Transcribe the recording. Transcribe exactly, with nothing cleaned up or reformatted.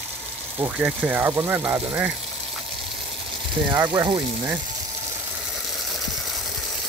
Porque sem água não é nada, né? Sem água é ruim, né?